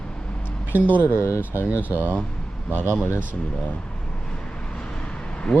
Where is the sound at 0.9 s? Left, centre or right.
Left.